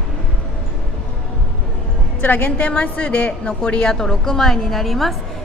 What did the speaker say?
こちら限定枚数で残りあと6枚になります。